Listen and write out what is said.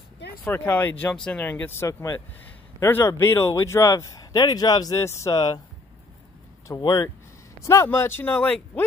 Before Kylie jumps in there and gets soaking wet. There's our Beetle. Daddy drives this to work. It's not much, you know, like we